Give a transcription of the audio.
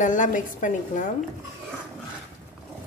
நல்லா மிக்ஸ் பண்ணிக்கலாம்.